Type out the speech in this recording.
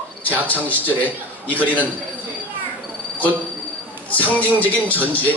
제 학창 시절에 이 거리는 곧 상징적인 전주의.